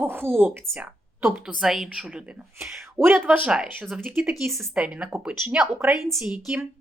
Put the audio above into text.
Хлопця, тобто за іншу людину. Уряд вважає, що завдяки такій системі накопичення українці, які